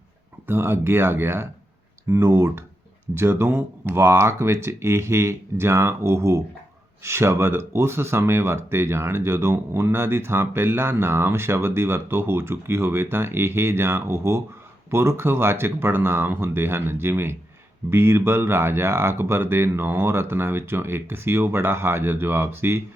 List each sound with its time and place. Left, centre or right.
0.4 s speech: right